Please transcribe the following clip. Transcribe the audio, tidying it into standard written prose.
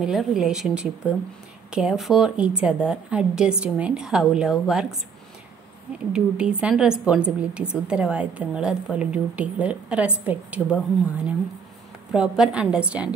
Relationship, care for each other, adjustment, how love works, duties and responsibilities, ഉത്തരവാദിത്തങ്ങൾ, അതുപോലെ ഡ്യൂട്ടികൾ, respect, ബഹുമാനം, proper understanding.